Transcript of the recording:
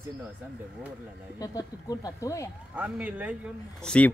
Haciendo bastante burla la Fue por tu culpa tuya. A mi ley, yo no. Sí.